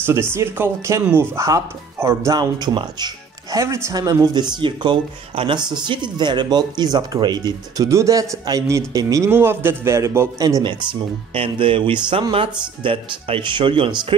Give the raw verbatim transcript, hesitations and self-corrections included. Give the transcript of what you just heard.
So the circle can move up or down too much. Every time I move the circle, an associated variable is upgraded. To do that, I need a minimum of that variable and a maximum. And uh, with some maths that I show you on screen,